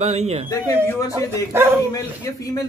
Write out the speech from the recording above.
नहीं है। देखें व्यूअर्स, ये देख रहे हैं फीमेल, ये फीमेल।